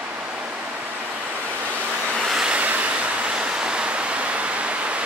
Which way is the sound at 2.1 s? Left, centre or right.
Centre.